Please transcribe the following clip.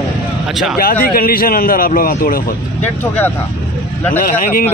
अच्छा, क्या थी कंडीशन अंदर आप लोग तोड़े खुद? डेथ हो गया था, अंदर हैंगिंग।